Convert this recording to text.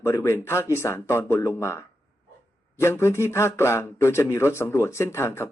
บริเวณภาคอีสานตอนบนลงมา ยังพื้นที่ภาคกลางโดยจะมีรถสำรวจเส้นทางขับ